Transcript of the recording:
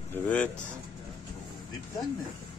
Evet. Dipten mi?